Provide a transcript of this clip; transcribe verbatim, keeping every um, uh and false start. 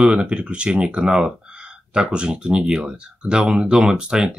На переключение каналов. Так уже никто не делает. Когда умный дом станет.